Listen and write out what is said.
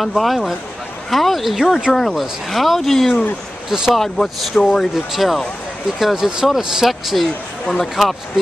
Nonviolent. You're a journalist. How do you decide what story to tell? Because it's sort of sexy when the cops beat